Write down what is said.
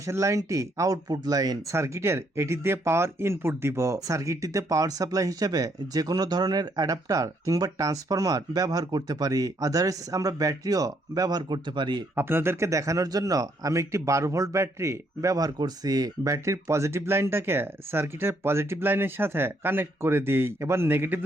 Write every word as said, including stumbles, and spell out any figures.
লাইনটি output line. সার্কিটের এটি দিয়ে পাওয়ার ইনপুট দিব। সার্কিটটিতে পাওয়ার সাপ্লাই হিসেবে যে কোনো ধরনের অ্যাডাপ্টার কিংবা ট্রান্সফরমার ব্যবহার করতে পারি, আদারওয়াইজ আমরা ব্যাটারিও ব্যবহার করতে পারি। আপনাদেরকে দেখানোর জন্য আমি একটি বারো ভোল্ট ব্যাটারি ব্যবহার করছি। ব্যাটারির পজিটিভ লাইনটাকে সার্কিটের পজিটিভ লাইনের সাথে কানেক্ট করে দিই। এবার নেগেটিভ।